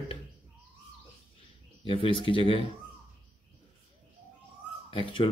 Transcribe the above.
या फिर इसकी जगह एक्चुअल।